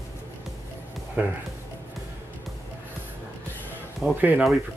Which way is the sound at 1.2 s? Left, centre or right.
Right.